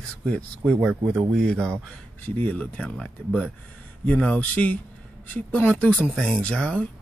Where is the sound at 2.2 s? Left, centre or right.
Left.